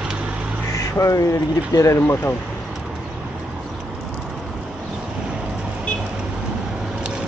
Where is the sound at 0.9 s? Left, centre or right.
Left.